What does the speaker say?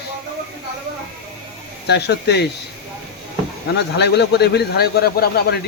423। মানে ঝালাইগুলো করে ফেলি, ঝালাই করার পর আমরা আবার রেডি।